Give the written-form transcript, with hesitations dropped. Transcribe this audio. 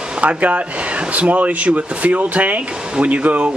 I've got a small issue with the fuel tank. When you go